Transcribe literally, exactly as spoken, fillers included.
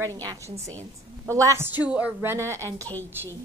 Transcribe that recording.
Writing action scenes. The last two are Rena and Keiichi.